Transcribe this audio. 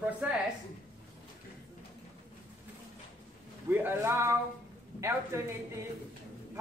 Process will allow alternative.